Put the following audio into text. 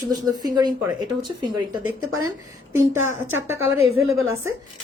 সুন্দর সুন্দর ফিঙ্গারিং পরে। এটা হচ্ছে ফিঙ্গারিংটা দেখতে পারেন, তিনটা চারটা কালারে এভেলেবেল আছে।